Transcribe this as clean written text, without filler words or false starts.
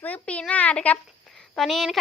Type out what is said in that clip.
ซื้อปีหน้านะครับ ตอนนี้นะครับ